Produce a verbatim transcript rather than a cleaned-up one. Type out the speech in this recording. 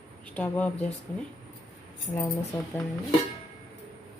Stove off చేసుకుని ఎలా ఉందో చూద్దామండి.